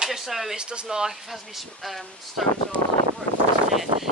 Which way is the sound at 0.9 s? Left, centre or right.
Centre.